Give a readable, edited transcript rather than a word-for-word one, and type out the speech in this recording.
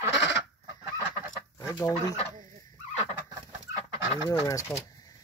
Hi, Goldie. How you doing, Rascal?